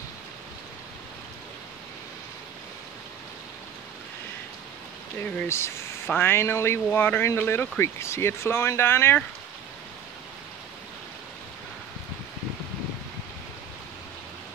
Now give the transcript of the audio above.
There is finally water in the little creek. See it flowing down there?